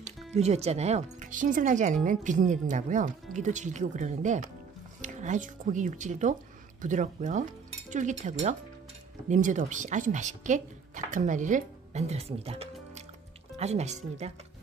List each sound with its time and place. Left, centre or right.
0.0 s speech: right